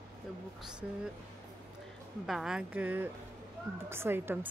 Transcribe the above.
Books, bag, books items.